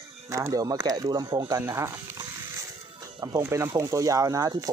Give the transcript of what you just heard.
นะเดี๋ยวมาแกะดูลำโพงกันนะฮะ ลำโพงเป็นลำโพงตัวยาวนะที่ผม